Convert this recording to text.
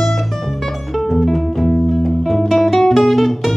(no speech)